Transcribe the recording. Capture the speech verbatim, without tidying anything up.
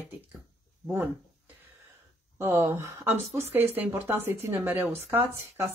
Bun. Uh, am spus că este important să-i ținem mereu uscați ca